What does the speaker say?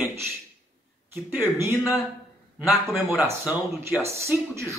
Que termina na comemoração do dia 5 de